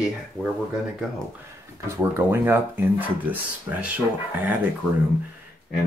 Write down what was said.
Where we're going to go, because we're going up into this special attic room. And